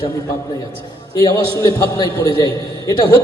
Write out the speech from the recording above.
আমি ভাবনায় আছি। এই আওয়াজ শুনলে ভাবনায় পড়ে যাই। এটা।